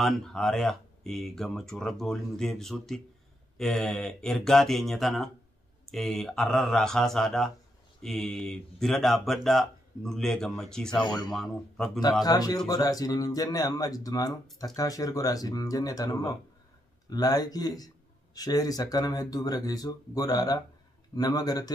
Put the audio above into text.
Haariyaa gammachuun Rabbi waliin nu deebisutti ergaa teenya tana arrarraa kaasaadhaa bira dhaabbadhaa, nullee gammachiisaa, walumaanuu Rabbi nu haa Takkaa share gammachiisu. Godhaa isiniin hin jenne, amma jiddumaanuu takkaa share godhaa isiniin hin jenne, tan immoo like shareis akka nama hedduu bira geessu godhaadha nama gartee.